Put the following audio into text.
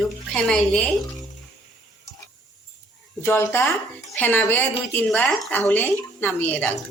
ফেনাইলে জলটা ফেনাবে 2-3 বার, তাহলে নামিয়ে রাখবো।